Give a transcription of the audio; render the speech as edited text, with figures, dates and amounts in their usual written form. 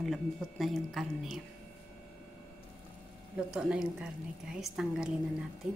Lambot na yung karne. Luto na yung karne, guys. Tanggalin na natin.